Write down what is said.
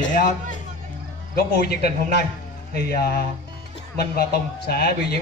Để góp vui chương trình hôm nay thì mình và Tùng sẽ biểu diễn.